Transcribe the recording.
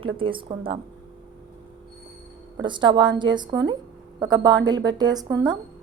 తీసుకుందాం. ఇప్పుడు stove on చేసుకొని ఒక బాండిల్ పెట్టేసుకుందాం.